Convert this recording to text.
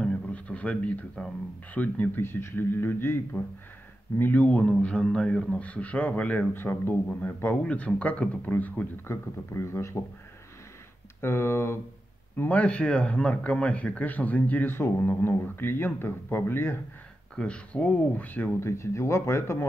Просто забиты там сотни тысяч людей, по миллиону уже, наверное, в США валяются обдолбанные по улицам. Как это происходит, как это произошло? Мафия, наркомафия, конечно, заинтересована в новых клиентах, в бабле, cash flow, все вот эти дела, поэтому